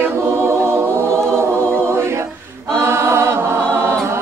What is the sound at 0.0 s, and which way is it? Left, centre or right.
Choir, right.